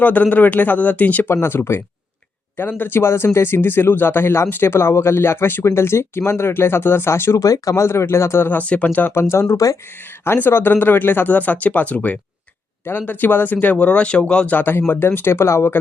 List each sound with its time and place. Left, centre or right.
0.0 s speech: left
1.3 s speech: left
7.4 s speech: left
7.9 s speech: left
8.4 s speech: left
9.3 s speech: left